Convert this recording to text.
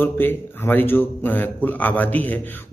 पे हमारी जो कुल आबादी है।